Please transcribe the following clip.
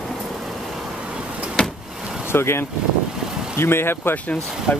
So again, you may have questions.